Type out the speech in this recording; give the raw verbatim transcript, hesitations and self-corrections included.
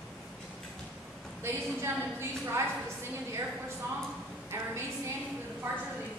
Ladies and gentlemen, please rise for the singing of the Air Force song and remain standing for the departure of the